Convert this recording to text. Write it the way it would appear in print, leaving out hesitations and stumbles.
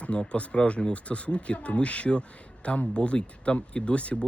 По-справжньому в стосунки, тому що там болить, там і досі болить.